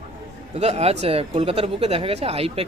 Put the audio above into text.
দাদা, আজ কলকাতার বুকে দেখা গেছে আইপ্যাক।